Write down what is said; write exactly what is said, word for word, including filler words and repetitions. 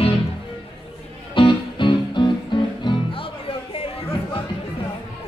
I'll be okay. You just watch yourself.